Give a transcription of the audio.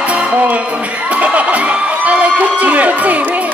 โอ้ อะไรกุจิกุจิพี่